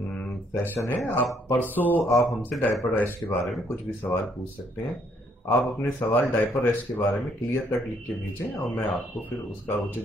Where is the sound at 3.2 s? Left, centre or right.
Centre.